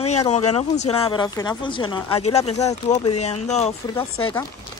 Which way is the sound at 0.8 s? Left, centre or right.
Centre.